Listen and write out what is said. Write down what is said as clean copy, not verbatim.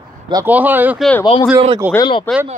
La cosa es que vamos a ir a recogerlo apenas.